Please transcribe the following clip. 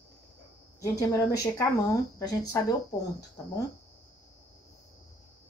Gente, é melhor mexer com a mão pra gente saber o ponto, tá bom?